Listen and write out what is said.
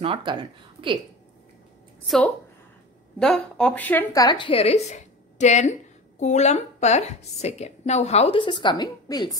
Not current. Okay. So the option correct here is 10 coulomb per second. Now how this is coming, we'll